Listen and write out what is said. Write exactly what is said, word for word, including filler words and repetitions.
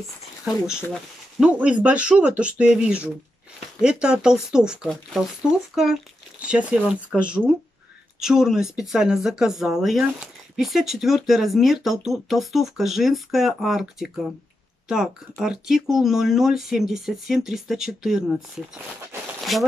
Хорошего. Ну, из большого то, что я вижу, это толстовка. Толстовка, сейчас я вам скажу. Черную специально заказала я. пятьдесят четвёртый размер, толстовка женская, Арктика. Так, артикул ноль ноль семьдесят семь триста четырнадцать. Давай.